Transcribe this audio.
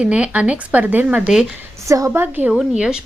तिने अनेक स्पर्धेंमध्ये सहभाग घेऊन यश.